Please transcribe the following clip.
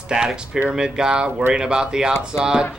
Statix Pyramid guy worrying about the outside.